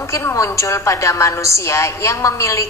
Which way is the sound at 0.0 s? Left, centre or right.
Left.